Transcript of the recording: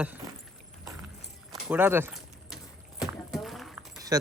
कुठं?